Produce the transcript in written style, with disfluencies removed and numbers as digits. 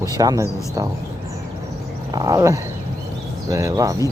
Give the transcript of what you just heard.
Posiane zostało. Ale widzę.